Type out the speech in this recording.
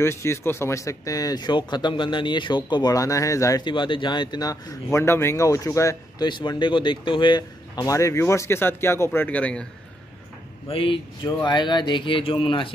जो इस चीज़ को समझ सकते हैं, शौक़ ख़त्म करना नहीं है, शौक़ को बढ़ाना है। जाहिर सी बात है जहाँ इतना वंडा महंगा हो चुका है तो इस वंडे को देखते हुए हमारे व्यूवर्स के साथ क्या कोऑपरेट करेंगे? भाई जो आएगा देखिए, जो मुनासिब।